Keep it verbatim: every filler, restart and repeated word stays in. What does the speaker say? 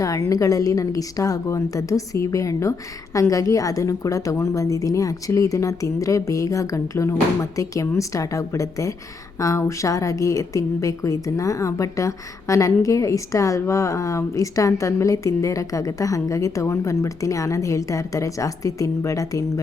ಹಣ್ಣುಗಳಲ್ಲಿ ನನಗೆ ಇಷ್ಟ ಆಗುವಂಥದ್ದು ಸೀಬೆ ಹಣ್ಣು. ಹಾಗಾಗಿ ಅದನ್ನು ಕೂಡ ತೊಗೊಂಡು ಬಂದಿದ್ದೀನಿ. ಆ್ಯಕ್ಚುಲಿ ಇದನ್ನು ತಿಂದರೆ ಬೇಗ ಗಂಟ್ಲು ನೋವು ಮತ್ತು ಕೆಮ್ಮು ಸ್ಟಾರ್ಟ್ ಆಗಿಬಿಡುತ್ತೆ. ಹುಷಾರಾಗಿ ತಿನ್ನಬೇಕು ಇದನ್ನು. ಬಟ್ ನನಗೆ ಇಷ್ಟ ಅಲ್ವಾ, ಇಷ್ಟ ಅಂತಂದಮೇಲೆ ತಿನ್ನದೇ ಇರೋಕ್ಕಾಗತ್ತಾ? ಹಾಗಾಗಿ ತೊಗೊಂಡು ಬಂದುಬಿಡ್ತೀನಿ. ಆನಂದ್ ಹೇಳ್ತಾ ಇರ್ತಾರೆ, ಜಾಸ್ತಿ ತಿನ್ನಬೇಡ ತಿನ್ನಬೇಡ.